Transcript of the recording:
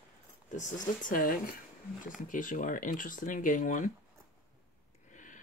This is the tag, just in case you are interested in getting one.